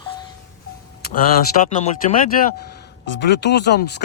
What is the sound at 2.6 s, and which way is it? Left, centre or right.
Speech, left.